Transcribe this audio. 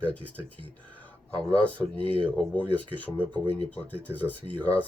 5 статті. А в нас одні обов'язки, що ми повинні платити за свій газ.